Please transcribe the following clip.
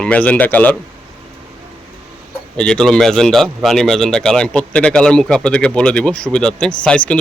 Magenta colour, এই যেটা হলো ম্যাজেন্ডা, রানী ম্যাজেন্ডা কালার। আমি প্রত্যেকটা কালার মুখে আপনাদেরকে বলে দিব সুবিধার্থে। সাইজ কিন্তু